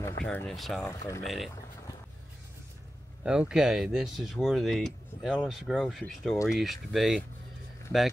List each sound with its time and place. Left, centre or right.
0.2 s speech: centre
0.8 s speech: centre
1.2 s speech: centre
3.3 s speech: centre